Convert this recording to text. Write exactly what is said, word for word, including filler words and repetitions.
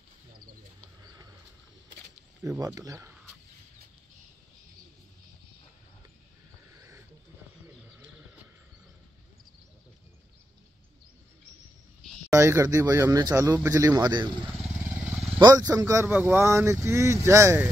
ये बादल है। चढ़ाई कर दी भाई हमने चालू बिजली महादेव। बोल शंकर भगवान की जय।